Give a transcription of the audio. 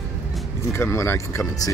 You can come when I can come and see.